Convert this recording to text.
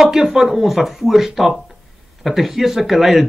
Elkeen van ons wat voorstap, wat 'n geestelike leier.